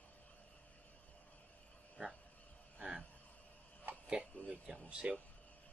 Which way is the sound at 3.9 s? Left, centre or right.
Right.